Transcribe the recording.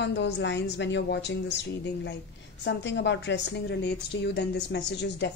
On those lines when you're watching this reading, like something about wrestling relates to you, then this message is definitely.